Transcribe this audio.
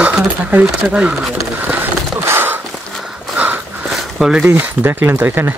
থাকার ইচ্ছাটাই অলরেডি দেখলেন তো এখানে।